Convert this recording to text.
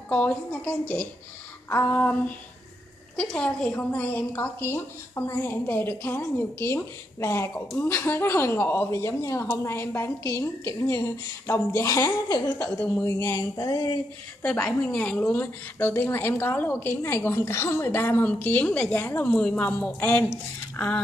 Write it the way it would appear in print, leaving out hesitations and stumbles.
Côi hết nha các anh chị. Tiếp theo thì hôm nay em có kiến. Hôm nay em về được khá là nhiều kiến và cũng rất là ngộ vì giống như là hôm nay em bán kiến kiểu như đồng giá theo thứ tự từ 10.000 tới 70.000 luôn á. Đầu tiên là em có lô kiến này gồm có 13 mầm kiến và giá là 10 mầm một em.